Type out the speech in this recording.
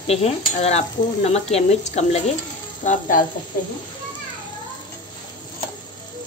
हैं। अगर आपको नमक या मिर्च कम लगे तो आप डाल सकते हैं।